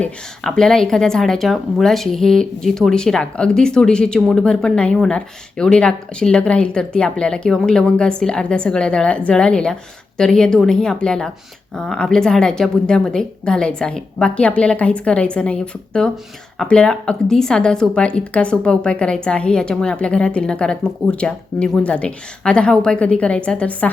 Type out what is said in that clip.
आपल्याला एखाद्या झाडाच्या मुळाशी हे जी थोडीशी राख, अगदीच थोडीशी चिमूटभर पण नाही होणार एवढी राख शिल्लक राहील तर ती आपल्याला, किंवा मग लवंग असतील अर्ध्या सगळ्या जळालेल्या, तर हे दोनही आपल्याला आपल्या झाडाच्या बुंध्यामध्ये घालायचं आहे. बाकी आपल्याला काहीच करायचं नाही, फक्त आपल्याला अगदी साधा सोपा इतका सोपा उपाय करायचा आहे. याच्यामुळे आपल्या घरातील नकारात्मक ऊर्जा निघून जाते. आता हा उपाय कधी करायचा तर 6